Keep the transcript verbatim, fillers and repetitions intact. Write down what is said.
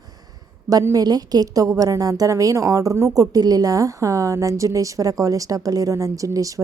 ಬಂದಮೇಲೆ ಕೇಕ್ ತೊಗೊಬರೋಣ ಅಂತ. ನಾವೇನು ಆರ್ಡ್ರನ್ನೂ ಕೊಟ್ಟಿರಲಿಲ್ಲ. ನಂಜುಂಡೇಶ್ವರ ಕಾಲೇಜ್ ಸ್ಟಾಪಲ್ಲಿರೋ ನಂಜುಂಡೇಶ್ವರ.